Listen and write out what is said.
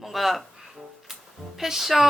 뭔가 패션.